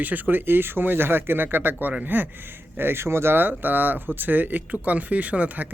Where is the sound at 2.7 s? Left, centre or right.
Right.